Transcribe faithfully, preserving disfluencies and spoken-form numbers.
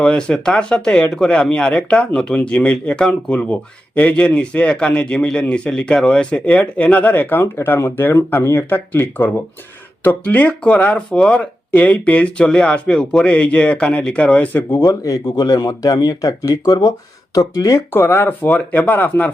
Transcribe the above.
রয়েছে তার সাথে অ্যাড করে আমি আরেকটা নতুন জিমেইল অ্যাকাউন্ট খুলব। এই যে নিচে এখানে জিমেইলের নিচে লেখা রয়েছে add another account, এটার মধ্যে আমি একটা ক্লিক করব। তো ক্লিক করার পর এই পেজ চলে আসবে। উপরে এই যে এখানে লেখা রয়েছে গুগল, এই গুগলের মধ্যে আমি একটা ক্লিক করব। তো ক্লিক করার পর এবার আপনার।